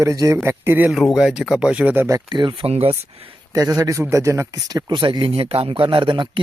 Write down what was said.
जे बॅक्टेरियल रोग आहे, जे कपाशीवर बॅक्टेरियल फंगस, त्याच्यासाठी सुद्धा जे नक्की स्ट्रेप्टोसायक्लिन हे काम करणार, तर नक्की.